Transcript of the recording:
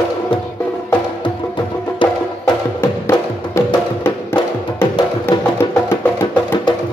(no speech)